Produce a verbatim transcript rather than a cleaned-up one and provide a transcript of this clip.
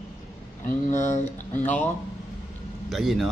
Ăn ăn no. Cái gì nữa?